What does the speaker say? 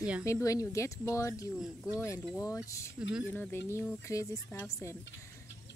Maybe when you get bored, you go and watch, the new crazy stuffs and.